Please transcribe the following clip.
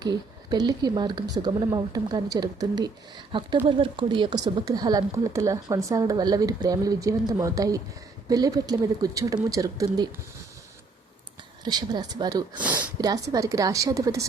పెళ్లికి మార్గం సుగమనం అవటం కానీ జరుగుతుంది. అక్టోబర్ వరకు కూడా ఈ యొక్క శుభగ్రహాల అనుకూలతల కొనసాగడం వల్ల వీరి ప్రేమలు విజయవంతం అవుతాయి. పెళ్లి పెట్ల మీద కూర్చోవటము జరుగుతుంది. వృషభ రాశి వారు. ఈ రాశి వారికి రాశ్యాధిపతి.